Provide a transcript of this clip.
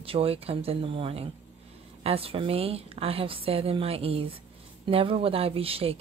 Joy comes in the morning. As for me, I have said in my ease, never would I be shaken.